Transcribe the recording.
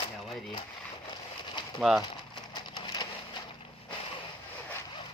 แล้วไว้ดี ว่า